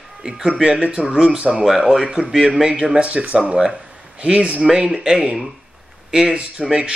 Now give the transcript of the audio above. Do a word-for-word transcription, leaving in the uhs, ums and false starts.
It could be a little room somewhere, or it could be a major masjid somewhere. His main aim is to make